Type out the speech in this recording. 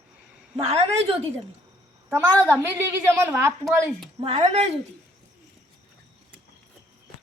મારે નહીં જોતી જમીન. તમારે જમીન લેવી છે, મને વાત મળી છે. મારે નહીં જોતી.